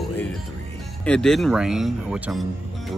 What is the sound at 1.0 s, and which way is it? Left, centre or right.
Speech, centre.